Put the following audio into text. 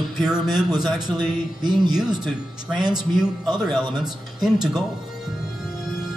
Pyramid was actually being used to transmute other elements into gold.